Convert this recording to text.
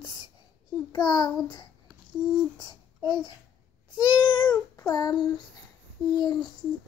He called, eat his two plums, and he.